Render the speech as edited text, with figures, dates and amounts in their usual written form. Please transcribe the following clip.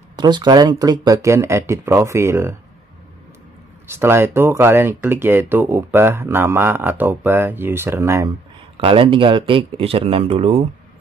Terus kalian klik bagian edit profil. Setelah itu kalian klik yaitu ubah nama atau ubah username. Kalian tinggal klik username dulu.